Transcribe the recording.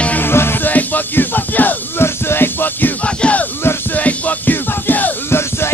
Let her say fuck you. Fuck you. Let her say fuck you. Fuck you. Let her say fuck you. Fuck you. Let her say.